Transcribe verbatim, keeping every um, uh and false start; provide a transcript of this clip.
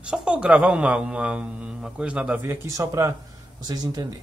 Só vou gravar uma, uma, uma coisa nada a ver aqui só pra vocês entenderem.